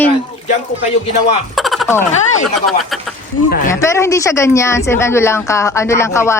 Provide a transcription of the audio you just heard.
Diyan ko kayo ginawa. Oh. Kayo nagawa. Yan. Pero hindi siya ganyan. Ano lang kawa.